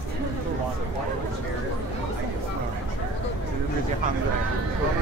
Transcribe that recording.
10時半ぐらい。